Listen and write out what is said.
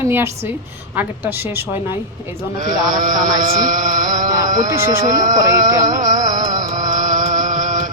নিয়ে আসছি, আগেরটা শেষ হয় নাই, এই জন্য ফির আর একটা আনাইছি। ওইটা শেষ হইলে পরে এইটা আমি।